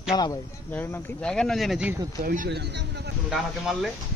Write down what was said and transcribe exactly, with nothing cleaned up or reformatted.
না না ভাই, জায়গার নাম কি? জায়গার নাম জানি না, জিজ্ঞেস করতে হবে, আমি কি করে জানবো? তুমি ডান হাতে মারলে।